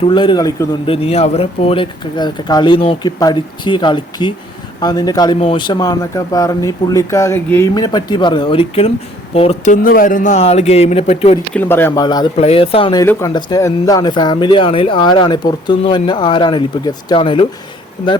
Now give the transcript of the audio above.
മറ്റുള്ളവർ കളിക്കുന്നുണ്ട്, നീ അവരെ പോലെ കളി നോക്കി പഠിച്ച് കളിക്ക്, നിന്റെ കളി മോശമാണെന്നൊക്കെ പറഞ്ഞ് പുള്ളിക്കാ ഗെയിമിനെ പറ്റി പറഞ്ഞു. ഒരിക്കലും പുറത്തുനിന്ന് വരുന്ന ആൾ ഗെയിമിനെ പറ്റി ഒരിക്കലും പറയാൻ പാടില്ല. അത് പ്ലേയേഴ്സ് ആണെങ്കിലും കണ്ടസ്റ്റന്റ് എന്താണ് ഫാമിലി ആണെങ്കിലും ആരാണ് പുറത്തുനിന്ന് വന്ന ആരാണേലും ഇപ്പോൾ ഗസ്റ്റ് ആണെങ്കിലും എന്താ.